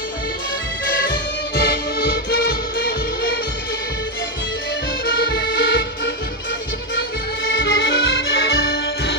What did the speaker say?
(no speech)